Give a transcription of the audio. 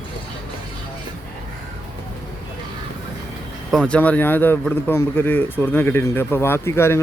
അപ്പോൾ മച്ചാന്മാർ, ഞാനിത് ഇവിടുന്ന് ഇപ്പോൾ നമുക്കൊരു സുഹൃത്തിനെ കിട്ടിയിട്ടുണ്ട്. അപ്പോൾ ബാക്കി കാര്യങ്ങൾ.